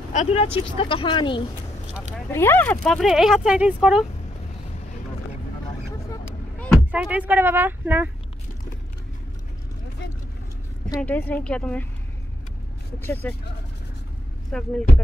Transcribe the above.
अधूरा चिप्स का कहानी। रिया बाप रे, এই হাত স্যানিটাইজ করো, স্যানিটাইজ করো বাবা। ना सैनिटाइज नहीं किया तुमने अच्छे से, सब मिलकर।